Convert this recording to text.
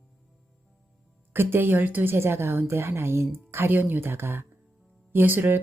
그때 12 제자 가운데 하나인 가룟 유다가 예수를